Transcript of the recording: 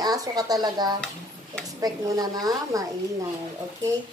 Aso ka talaga, expect mo na na maingay. Okay?